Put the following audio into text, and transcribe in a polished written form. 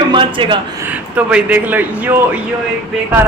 माचेगा। तो भाई देख लो, यो एक बेकार।